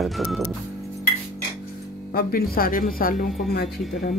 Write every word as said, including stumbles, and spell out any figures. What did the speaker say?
दूँगी। अब इन सारे मसालों को मैं अच्छी तरह।